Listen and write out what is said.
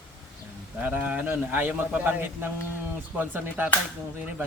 Yan, para ano, ayaw magpabanggit ng sponsor ni tatay kung sino ba.